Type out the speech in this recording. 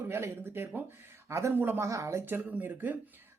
ஒரு வேலை இருந்துகிட்டே இருக்கும். அதன் மூலமாக அலைச்சல்களும் இருக்குது.